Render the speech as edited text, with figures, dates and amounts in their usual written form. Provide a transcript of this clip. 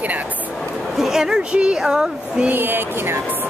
Equinox. The energy of the equinox.